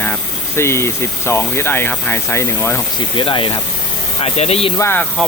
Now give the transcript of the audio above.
นะครับ 42 PSI ครับ high side 160 PSI นะครับ อาจจะได้ยินว่าคอม